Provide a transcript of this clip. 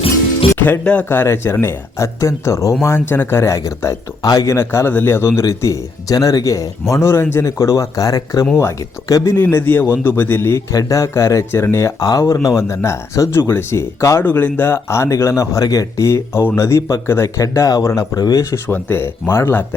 ಖೆಡ್ಡಾ ಕಾರ್ಯಾಚರಣೆ ಅತ್ಯಂತ ರೋಮಾಂಚನಕಾರಿ ಆಗಿರ್ತಾ ಇತ್ತು. ಆಗಿನ ಕಾಲದಲ್ಲಿ ಅದೊಂದು ರೀತಿ ಜನರಿಗೆ ಮನೋರಂಜನೆ ಕೊಡುವ ಕಾರ್ಯಕ್ರಮವೂ ಆಗಿತ್ತು. ಕಬಿನಿ ನದಿಯ ಒಂದು ಬದಿಯಲ್ಲಿ ಖೆಡ್ಡಾ ಕಾರ್ಯಾಚರಣೆಯ ಆವರಣವೊಂದನ್ನ ಸಜ್ಜುಗೊಳಿಸಿ ಕಾಡುಗಳಿಂದ ಆನೆಗಳನ್ನ ಹೊರಗೆ ಅಟ್ಟಿ ಅವು ನದಿ ಪಕ್ಕದ ಖೆಡ್ಡಾ ಆವರಣ ಪ್ರವೇಶಿಸುವಂತೆ ಮಾಡಲಾಗ್ತಾ.